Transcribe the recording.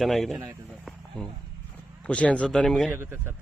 ಚೆನ್ನಾಗಿದೆ. ಚೆನ್ನಾಗಿದೆ ಸರ್. ಖುಷಿ ಅನ್ಸುತ್ತಾ ನಿಮಗೆ? ಆಗುತ್ತೆ ಸರ್.